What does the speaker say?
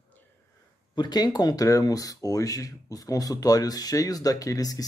Por que encontramos hoje os consultórios cheios daqueles que